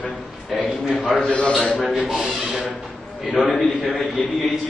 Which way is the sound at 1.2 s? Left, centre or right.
Left.